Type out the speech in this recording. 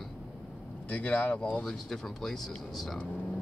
Dig it out of all these different places and stuff.